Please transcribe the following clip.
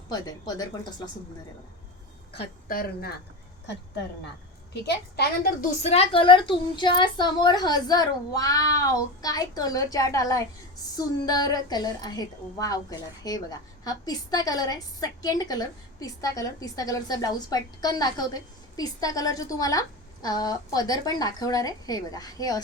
पदर, पदर पण कसला सुंदर आहे बघा, खतरनाक खतरनाक. ठीक आहे, त्यानंतर दुसरा कलर तुमच्या समोर हजर. वाव, काय कलर चार्ट आलाय, सुंदर कलर आहेत, वाव कलर. हे बघा, हा पिस्ता कलर आहे, सेकंड कलर पिस्ता कलर. पिस्ता कलरचा ब्लाऊज पटकन दाखवते. पिस्ता कलरचे तुम्हाला पदर पण दाखवणार आहे. हे बघा, हे.